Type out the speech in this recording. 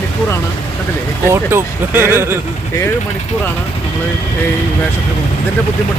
മണിക്കൂറാണ്, കണ്ടില്ലേ? കോട്ടും. 7 മണിക്കൂറാണ് നമ്മൾ ഈ വേഷത്തിൽ പോകുന്നത്. ഇതിന്റെ ബുദ്ധിമുട്ട്.